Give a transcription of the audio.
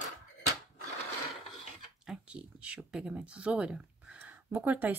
Aqui, deixa eu pegar minha tesoura. Vou cortar.